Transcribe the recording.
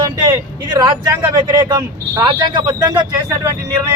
అంటే ఇది రాజ్యాంగ వ్యతిరేకం, రాజ్యాంగబద్ధంగా చేసినటువంటి నిర్ణయం.